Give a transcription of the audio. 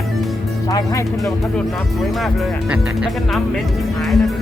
ชายให้คุณเลยเขาโดดน้ำสวยมากเลยอ่ะ แล้วก็น้ำเหม็นชิบหายเลย.